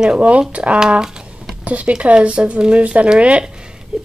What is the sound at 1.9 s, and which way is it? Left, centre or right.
Speech, right.